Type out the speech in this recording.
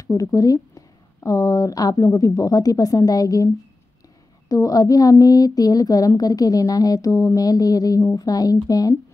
कुरकुरी और आप लोगों को भी बहुत ही पसंद आएगी। तो अभी हमें तेल गरम करके लेना है, तो मैं ले रही हूँ फ्राइंग पैन।